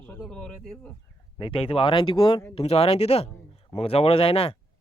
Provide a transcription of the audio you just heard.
नाही, त्या इथं वावर आहे ना तिकून, तुमचं वावर आहे ना तिथं, मग जवळच आहे ना.